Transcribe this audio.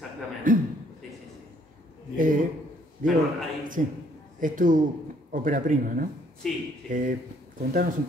Exactamente. Sí. Diego, Perdón, ahí. Sí, es tu ópera prima, ¿no? Sí. Contanos un